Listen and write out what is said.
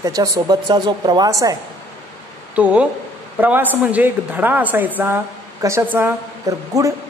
त्याच्यासोबतचा जो प्रवास आहे, तो प्रवास म्हणजे एक धडा असायचा. कशाचा? तर गुड.